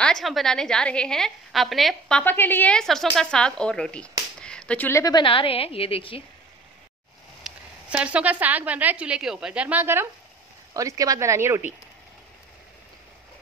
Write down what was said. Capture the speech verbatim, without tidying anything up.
आज हम बनाने जा रहे हैं अपने पापा के लिए सरसों का साग और रोटी। तो चूल्हे पे बना रहे हैं, ये देखिए सरसों का साग बन रहा है चूल्हे के ऊपर गर्मा गर्म, और इसके बाद बनानी है रोटी।